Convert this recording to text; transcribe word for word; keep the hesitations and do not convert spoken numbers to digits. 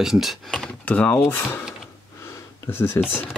Drauf. Das ist jetzt